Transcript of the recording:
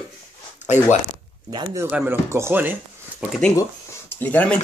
Da igual. Dejad de tocarme los cojones, porque tengo literalmente.